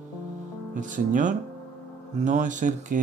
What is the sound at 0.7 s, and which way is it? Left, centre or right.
Speech, right.